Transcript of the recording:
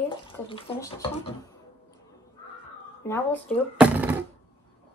Because we finished this one. Now let's do.